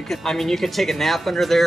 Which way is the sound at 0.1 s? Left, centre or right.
Centre.